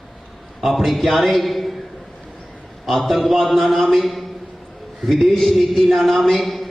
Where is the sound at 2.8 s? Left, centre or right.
Centre.